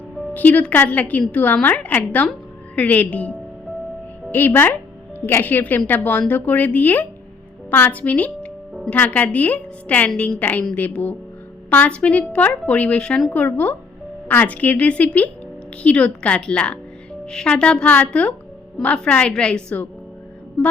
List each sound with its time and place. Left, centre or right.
0.3 s a woman's voice: left
13.3 s a woman's voice: left